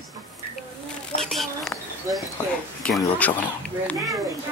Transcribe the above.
Give me a little trouble.